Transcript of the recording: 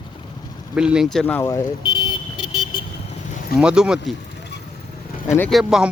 बिल्डिंगचे नाव आहे मधुमती आणि के.